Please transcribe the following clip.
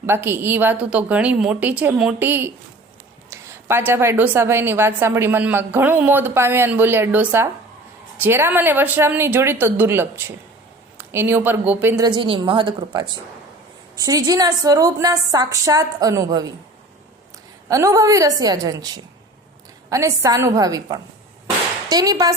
બાકી ઈ વાતું તો ઘણી મોટી છે, મોટી. પાંચાભાઈ ડોસાભાઈની વાત સાંભળી મનમાં ઘણું મોદ પામ્યા અને બોલ્યા, ડોસા, જેરામ અને વશરામની જોડી તો દુર્લભ છે. એની ઉપર ગોપેન્દ્રજીની મહદ કૃપા છે. શ્રીજીના સ્વરૂપના સાક્ષાત અનુભવી અનુભવી રસિયાજન છે અને સાનુભાવી પણ. તેની પાસે.